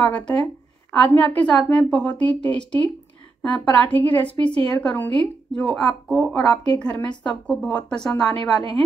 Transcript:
स्वागत है। आज मैं आपके साथ में बहुत ही टेस्टी पराठे की रेसिपी शेयर करूंगी जो आपको और आपके घर में सबको बहुत पसंद आने वाले हैं।